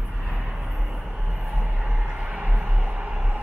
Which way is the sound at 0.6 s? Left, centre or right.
Centre.